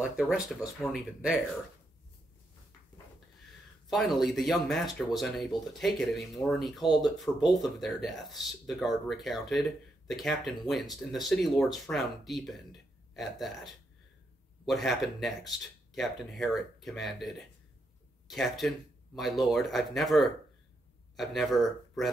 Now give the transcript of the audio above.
Like the rest of us weren't even there. Finally, the young master was unable to take it anymore, and he called for both of their deaths, the guard recounted. The captain winced, and the city lord's frown deepened at that. What happened next? Captain Harritt commanded. Captain, my lord, I've never.